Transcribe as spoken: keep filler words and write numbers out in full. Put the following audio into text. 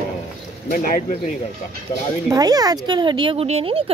मैं नाइट में भी नहीं करता, तरावी नहीं। भाई आजकल हड्डियाँ गुड्डियाँ नहीं।